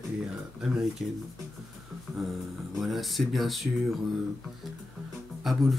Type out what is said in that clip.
Et américaine. Voilà, c'est bien sûr Aboul.